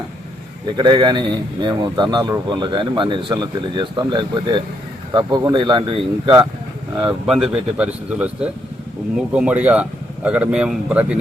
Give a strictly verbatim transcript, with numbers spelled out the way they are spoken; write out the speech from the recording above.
ఇక్కడే కానీ మేము ధర్నాల రూపంలో కానీ మా నిరసనలు తెలియజేస్తాం. లేకపోతే తప్పకుండా ఇలాంటివి ఇంకా ఆ, ఇబ్బంది పెట్టే పరిస్థితులు వస్తే మూకుమ్మడిగా అక్కడ మేము ప్రతి.